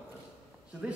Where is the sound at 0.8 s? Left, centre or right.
Centre.